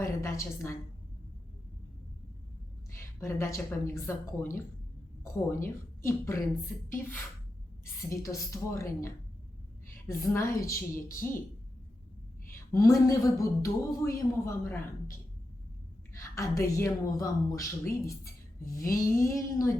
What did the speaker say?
Передача знань, передача певних законів, конів і принципів світостворення, знаючи які, ми не вибудовуємо вам рамки, а даємо вам можливість вільно.